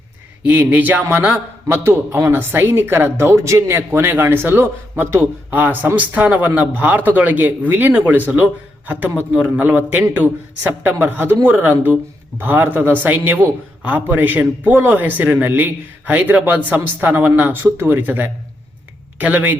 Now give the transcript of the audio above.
ಈ ನಿಜಾಮನ ಮತ್ತು ಅವನ ಸೈನಿಕರ ದೌರ್ಜನ್ಯ ಕೊನೆಗಾಣಿಸಲು ಮತ್ತು ಆ ಸಂಸ್ಥಾನವನ್ನು ಭಾರತದೊಳಗೆ ವಿಲೀನಗೊಳಿಸಲು 1948 ಸೆಪ್ಟೆಂಬರ್ 13ರಂದು ಭಾರತದ ಸೈನ್ಯವು ಆಪರೇಷನ್ ಪೋಲೋ ಹೆಸರಿನಲ್ಲಿ ಹೈದರಾಬಾದ್ ಸಂಸ್ಥಾನವನ್ನು ಸುತ್ತುವರಿತದೆ. ಕೆಲವೇ.